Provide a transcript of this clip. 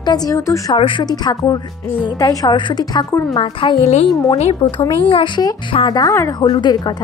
এটা যেহেতু সরস্বতী ঠাকুর নিয়ে, তাই সরস্বতী ঠাকুর মাথায় এলেই মনে প্রথমেই আসে সাদা আর হলুদের কথা।